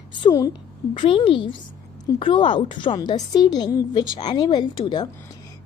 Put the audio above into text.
Soon, green leaves grow out from the seedling, which enable to the